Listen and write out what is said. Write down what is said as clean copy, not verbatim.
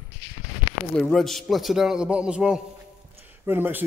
Lovely red splitter down at the bottom as well. Really makes